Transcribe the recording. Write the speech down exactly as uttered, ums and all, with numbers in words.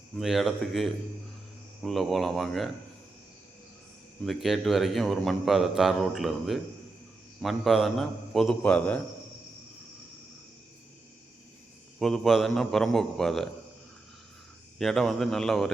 இந்த இடத்துக்கு உள்ளே போகலாம் வாங்க. இந்த கேட்டு வரைக்கும் ஒரு மண் பாதை, தார் ரோட்டில் இருந்து. மண் பாதைன்னா பொதுப்பாதை, பொது பாதைன்னா புறம்போக்கு பாதை. இடம் வந்து நல்லா ஒரு.